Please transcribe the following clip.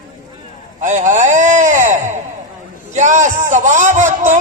हाय हाय, क्या सवाब हो तुम।